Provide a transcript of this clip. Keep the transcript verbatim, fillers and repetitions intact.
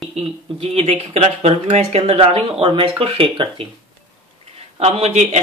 जी ये देखिए क्रश बर्फ मैं इसके अंदर डाल रही हूँ और मैं इसको शेक करती हूँ। अब मुझे।